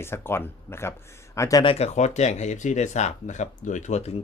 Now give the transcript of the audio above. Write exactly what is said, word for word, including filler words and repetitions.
สกอนนะครับ อาจารย์ได้ก็ขอแจ้งให้ FC ได้ทราบนะครับ โดยทั่วถึง